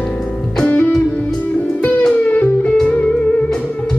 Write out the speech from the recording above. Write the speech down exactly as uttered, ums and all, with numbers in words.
(no speech)